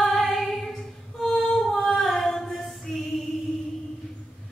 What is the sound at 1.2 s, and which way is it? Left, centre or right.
Female singing, centre.